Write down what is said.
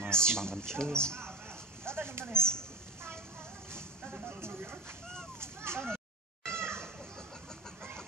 បាំងដើមឈើ។